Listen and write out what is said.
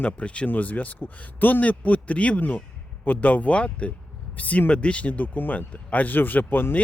Причину зв'язку, то не потрібно подавати всі медичні документи, адже вже по них.